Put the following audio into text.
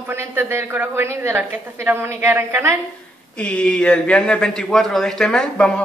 Componentes del coro juvenil de la Orquesta Filarmónica de Gran Canaria. Y el viernes 24 de este mes vamos a